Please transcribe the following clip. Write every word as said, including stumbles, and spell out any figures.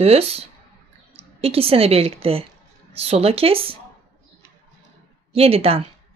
Düz, ikisini birlikte sola kes. Yeniden.